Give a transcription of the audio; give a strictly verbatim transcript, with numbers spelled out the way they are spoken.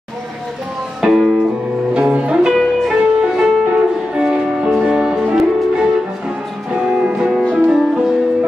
(no speech)